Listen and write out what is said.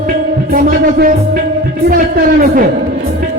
समाज असो की राजकारण असो.